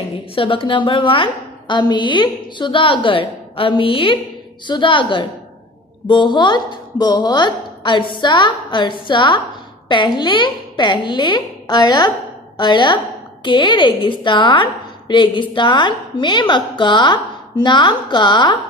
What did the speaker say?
सबक नंबर 1, अमीर सौदागर। अमीर सौदागर। बहुत बहुत अरसा अरसा पहले पहले अरब अरब के रेगिस्तान रेगिस्तान में मक्का नाम का।